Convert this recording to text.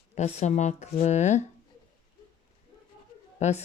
Basamaklı.